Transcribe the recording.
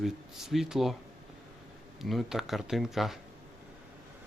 Світло. Ну і та картинка.